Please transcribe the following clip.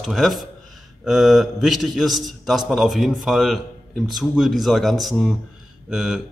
To have. Wichtig ist, dass man auf jeden Fall im Zuge dieser ganzen